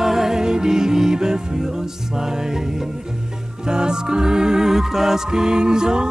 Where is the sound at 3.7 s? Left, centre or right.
Right.